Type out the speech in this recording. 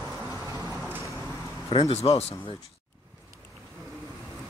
Frendo, zvao sam već.